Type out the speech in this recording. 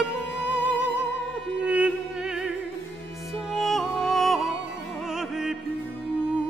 Mobile, soave più.